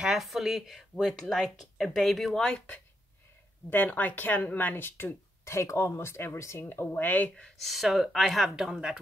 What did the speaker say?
Carefully with like a baby wipe, then I can manage to take almost everything away. So I have done that.